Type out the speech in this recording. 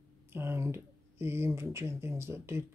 And the infantry and things that did